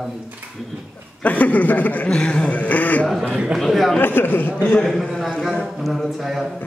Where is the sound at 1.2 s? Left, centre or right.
Left.